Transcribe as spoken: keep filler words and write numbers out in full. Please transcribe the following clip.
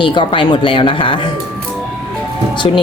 นี่ก็ไปหมดแล้วนะคะ ชุดนี้